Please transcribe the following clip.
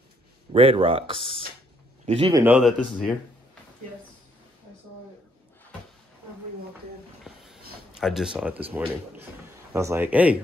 Red Rocks. Did you even know that this is here? Yes, I saw it when we walked in. I just saw it this morning. I was like, hey,